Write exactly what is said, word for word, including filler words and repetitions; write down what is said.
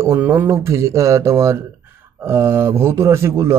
অন্য অন্য তোমার ভৌত রাশিগুলো।